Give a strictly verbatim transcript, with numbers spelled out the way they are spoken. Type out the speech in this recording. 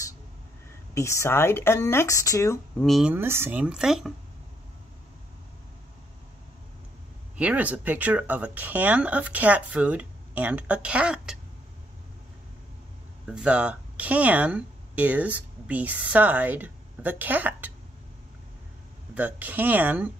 Beside and next to mean the same thing. Here is a picture of a can of cat food and a cat. The can is beside the cat. The can